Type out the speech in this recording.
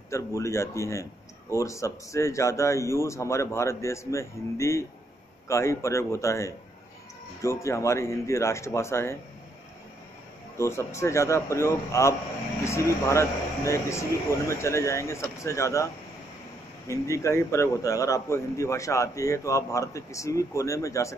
अधिकतर बोली जाती हैं और सबसे ज़्यादा यूज़ हमारे भारत देश में हिंदी का ही प्रयोग होता है, जो कि हमारी हिंदी राष्ट्रभाषा है। तो सबसे ज़्यादा प्रयोग आप किसी भी भारत में किसी भी कोने में चले जाएंगे, सबसे ज़्यादा हिंदी का ही प्रयोग होता है। अगर आपको हिंदी भाषा आती है तो आप भारत के किसी भी कोने में जा सकते।